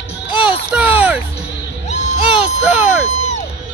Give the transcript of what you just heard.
All Stars! All Stars!